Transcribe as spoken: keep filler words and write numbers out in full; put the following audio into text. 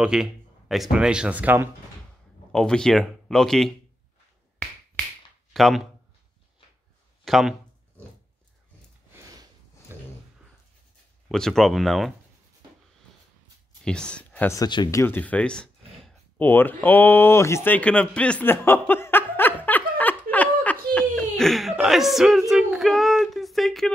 Loki, explanations come. Over here. Loki. Come. Come. What's your problem now? Huh? He has such a guilty face. Or, oh, he's taking a piss now. Loki! I swear to God, he's taking